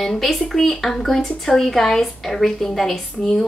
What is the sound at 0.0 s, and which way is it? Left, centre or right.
Speech, centre.